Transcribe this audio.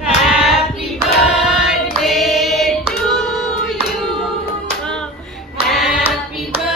Happy birthday to you. Happy.